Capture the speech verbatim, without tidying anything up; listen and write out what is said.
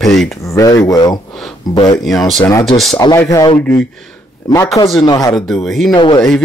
Paid very well. But you know what I'm saying? I just, I like how you, my cousin know how to do it. He know what, if